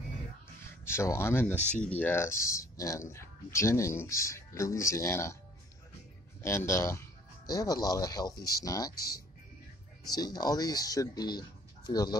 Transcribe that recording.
So I'm in the CVS in Jennings, Louisiana, and they have a lot of healthy snacks. See, all these should be for your